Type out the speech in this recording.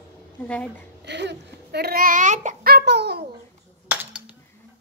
Red. Red apple.